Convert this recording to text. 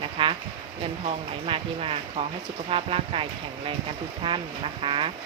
นะคะ เงินทองไหลมาเทมาขอให้สุขภาพร่างกายแข็งแรงกันทุกท่านนะคะ